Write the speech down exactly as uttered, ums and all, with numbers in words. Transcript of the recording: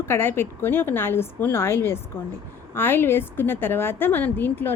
కడాయి పెట్టుకొని ఒక నాలుగు స్పూన్లు ఆయిల్ వేసుకోండి. ఆయిల్ వేసుకున్న తర్వాత మనం దీంట్లో.